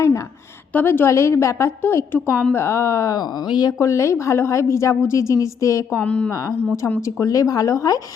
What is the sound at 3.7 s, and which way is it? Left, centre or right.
A woman's voice, left.